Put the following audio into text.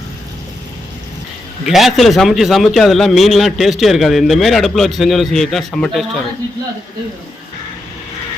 கேஸில் சமைச்சு சமைச்சு அதெல்லாம் மீன்லாம் டேஸ்ட்டே இருக்காது. இந்த மாரி அடுப்பில் வச்சு செஞ்சாலும் செய்ய தான் செம்ம டேஸ்ட்டாக இருக்கும்.